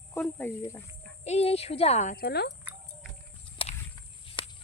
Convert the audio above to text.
কোন পাশ দিয়ে রাস্তা? এই এই সোজা চলো।